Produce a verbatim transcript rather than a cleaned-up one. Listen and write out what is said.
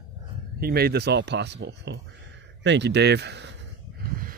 He made this all possible. So thank you, Dave.